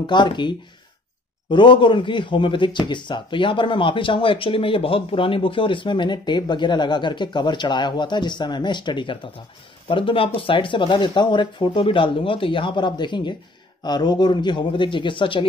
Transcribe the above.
की रोग और उनकी होम्योपैथिक चिकित्सा। तो यहाँ पर मैं माफी चाहूंगा, एक्चुअली में ये बहुत पुरानी बुक है और इसमें मैंने टेप वगैरह लगा करके कवर चढ़ाया हुआ था जिस समय मैं स्टडी करता था, परंतु मैं आपको साइड से बता देता हूँ और एक फोटो भी डाल दूंगा। तो यहाँ पर आप देखेंगे रोग और उनकी होम्योपैथिक चिकित्सा। चलिए।